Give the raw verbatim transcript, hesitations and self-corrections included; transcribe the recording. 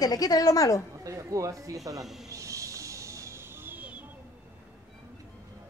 Quítale, quítale lo malo. No sabía Cuba, sigues hablando.